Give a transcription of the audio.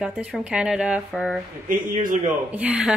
Got this from Canada for 8 years ago. Yeah.